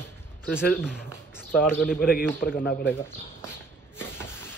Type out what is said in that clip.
फिर से स्टार्ट करनी पड़ेगी, ऊपर करना पड़ेगा।